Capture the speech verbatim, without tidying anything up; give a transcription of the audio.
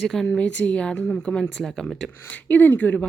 Convey ചെയ്യാതെ നമുക്ക് മനസ്സിലാക്കാൻ പറ്റും. ഇതെനിക്കൊരുപാട്.